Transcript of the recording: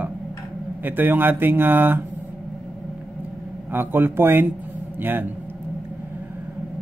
Ito yung ating call point. Yan.